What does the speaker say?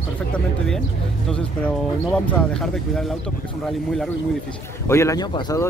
Perfectamente bien, entonces, pero no vamos a dejar de cuidar el auto porque es un rally muy largo y muy difícil. Oye, el año pasado